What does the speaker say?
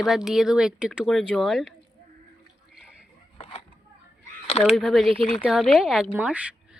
এবার দিয়ে দেবো একটু একটু করে জল। ওইভাবে রেখে দিতে হবে 1 মাস।